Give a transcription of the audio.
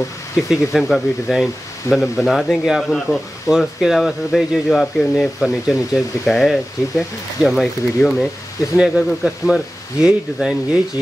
किसी किस्म का भी डिज़ाइन बना देंगे आप उनको। और उसके अलावा सर भाई जो आपके ने फर्नीचर नीचे दिखाया है, ठीक है, जो हमारी इस वीडियो में, इसमें अगर कोई कस्टमर यही डिज़ाइन यही चीज़।